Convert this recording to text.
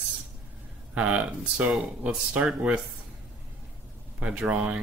So let's start with by drawing.